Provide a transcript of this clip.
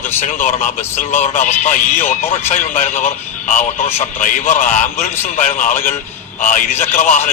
ദൃശ്യങ്ങൾ എന്ന് പറഞ്ഞാൽ ആ ബസ്സിലുള്ളവരുടെ അവസ്ഥ, ഈ ഓട്ടോറിക്ഷയിൽ ഉണ്ടായിരുന്നവർ, ആ ഓട്ടോറിക്ഷ ഡ്രൈവർ, ആംബുലൻസിലുണ്ടായിരുന്ന ആളുകൾ, ഇരുചക്രവാഹന.